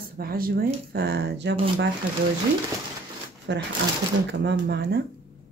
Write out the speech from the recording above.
بعجوة، فجابوا امبارحة زوجي، فرح أخذهم كمان معنا.